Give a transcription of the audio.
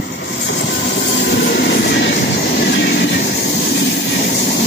(no speech)